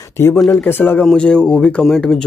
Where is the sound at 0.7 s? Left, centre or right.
Left.